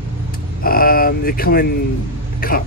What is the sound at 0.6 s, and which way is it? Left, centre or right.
Speech, left.